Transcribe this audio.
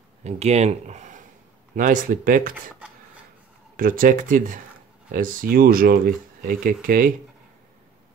Again, nicely packed, protected as usual with AKK.